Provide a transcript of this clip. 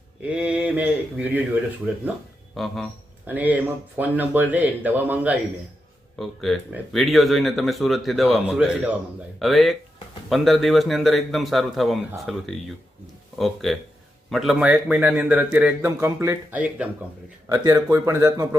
એ મેં એક વિડીયો જોયેલો સુરતનો. હા હા અને એમાં ફોન નંબર લઈને દવા મંગાવી મેં. ઓકે, વિડીયો જોઈને તમે સુરતથી દવા મંગાવી? સુરતથી દવા મંગાવી. હવે એક 15 દિવસની અંદર એકદમ સારું થવા ચાલુ થઈ ગયું. ઓકે, મતલબમાં એક મહિનાની અંદર અત્યારે એકદમ કમ્પ્લીટ? આ એકદમ કમ્પ્લીટ. અત્યારે કોઈ પણ જાતનો